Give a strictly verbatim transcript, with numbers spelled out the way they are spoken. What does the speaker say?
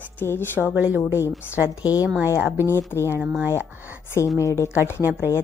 Stage ഷോകളിലൂടെയും ശ്രദ്ധേയമായ അഭിനേത്രിയാണ് മായ. സിനിമയുടെ കഠിന പ്രയത്നം.